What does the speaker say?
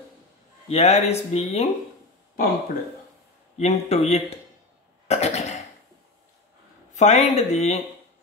Air is being pumped into it. Find the